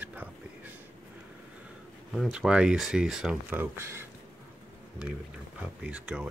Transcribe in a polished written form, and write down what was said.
Puppies. That's why you see some folks leaving their puppies go.